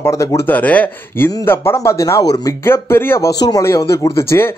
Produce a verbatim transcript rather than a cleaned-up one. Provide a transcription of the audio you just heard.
படத்தை கொடுத்தாரு. இந்த படம் பார்த்தீங்கன்னா ஒரு மிகப்பெரிய வசூல் மலையை வந்து கொடுத்துச்சு.